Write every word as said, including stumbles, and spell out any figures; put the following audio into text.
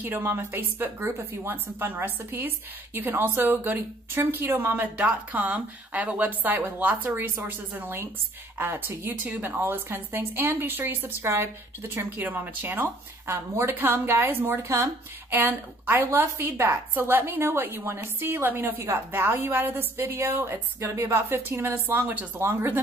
Keto Mama Facebook group if you want some fun recipes. You can also go to trim keto mama dot com. I have a website with lots of resources and links uh, to YouTube and all those kinds of things. And be sure you subscribe to the Trim Keto Mama channel. Um, more to come, guys, more to come. And I love feedback. So let me know what you want to see. Let me know if you got value out of this video. It's gonna be about fifteen minutes long, which is longer than